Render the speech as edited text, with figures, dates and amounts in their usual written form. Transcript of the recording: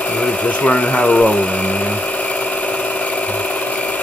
We're just learning how to roll them now.